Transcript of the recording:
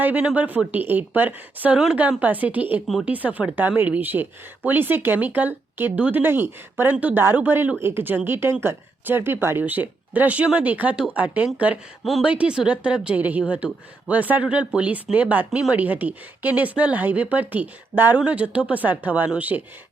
Highway number 48 પર સરોણ ગામ પાસેથી એક મોટી સફળતા મેળવી છે. પોલીસે કેમિકલ કે દૂધ નહીં, પરંતુ દારૂ ભરેલું એક જંગી ટેન્કર ઝડપી પાડ્યું છે. દ્રશ્યોમાં દેખાતું આ ટેન્કર મુંબઈથી સુરત તરફ જઈ રહ્યું હતું. વલસાડ રૂરલ પોલીસને બાતમી મળી હતી કે નેશનલ હાઈવે પરથી દારૂનો જથ્થો પસાર થવાનો છે.